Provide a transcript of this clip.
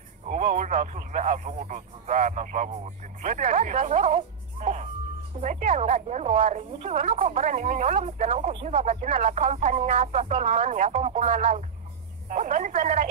Hu vha hu na zwithu zwine a zwo ngo tou dzudzana zwavhuḓi. Zwo itea lini? Zwo uri zwo itea nga January. Zwithu zwo no khou bora ndi mini? Houḽa musidzana u khou zwifha nga dzina ḽa khamphani ya Sasol Money hafho Mpumalanga. U ḓo ni sendela.